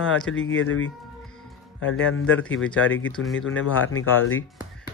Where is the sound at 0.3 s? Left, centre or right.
Left.